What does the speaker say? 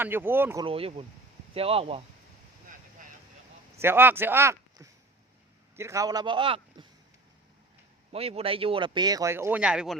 อยู่พูนโคโลอยู่พูนเสียออกบ่ เสียออกเสียออก กินข้าวแล้วบ่ออก บ่มีผู้ใดอยู่ละเปข่อยก็โอ้ใหญ่ไปพุ่น.